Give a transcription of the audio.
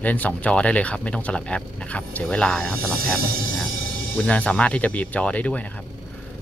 เล่น 2 จอได้เลยครับ ไม่ต้องสลับแอปนะครับ เสียเวลานะครับสลับแอปนะครับคุณยังสามารถที่จะบีบจอได้ด้วยนะครับ